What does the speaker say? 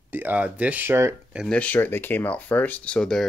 This shirt and this shirt, they came out first, so